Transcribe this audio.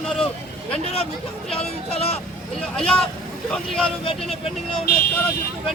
వెంటనే ముఖ్యమంత్రి ఆలోచించాలా? అయ్యా ముఖ్యమంత్రి గారు, వెంటనే పెండింగ్ లో ఉన్న స్కాలర్షిప్.